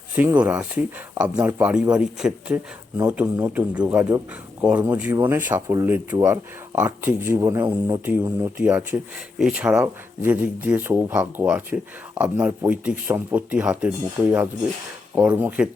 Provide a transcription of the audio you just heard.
সিংহ রাশি, আপনার পারিবারিক ক্ষেত্রে নতুন নতুন যোগাযোগ, কর্মজীবনে সাফল্যের জোয়ার, আর্থিক জীবনে উন্নতি উন্নতি আছে। এছাড়াও যেদিক দিয়ে সৌভাগ্য আছে, আপনার পৈতৃক সম্পত্তি হাতের মুঠোয় আসবে। কর্মক্ষেত্রে।